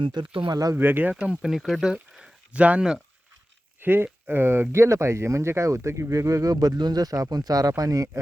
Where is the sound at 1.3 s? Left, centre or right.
Centre.